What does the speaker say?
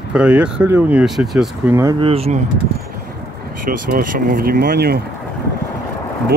Проехали университетскую набережную. Сейчас вашему вниманию.